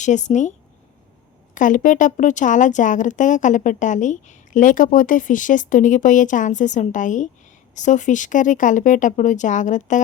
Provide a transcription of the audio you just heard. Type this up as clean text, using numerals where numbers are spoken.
ఫిషెస్ని కలిపేటప్పుడు చాలా జాగ్రత్తగా కలిపెట్టాలి, లేకపోతే ఫిషెస్ తునిగిపోయే ఛాన్సెస్ ఉంటాయి. So fish curry కలిపేటప్పుడు జాగ్రత్తగా.